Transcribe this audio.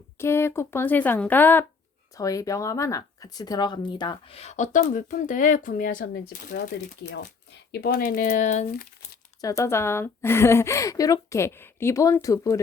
이렇게 쿠폰 3장과 저희 명함 하나 같이 들어갑니다. 어떤 물품들 구매하셨는지 보여드릴게요. 이번에는 짜자잔 이렇게 리본 두부를.